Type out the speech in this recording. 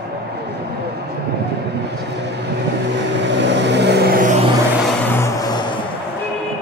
(no speech)